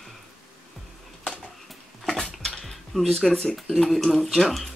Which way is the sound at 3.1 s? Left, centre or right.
Centre.